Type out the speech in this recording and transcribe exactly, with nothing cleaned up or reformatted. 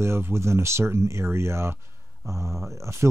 Live within a certain area, uh,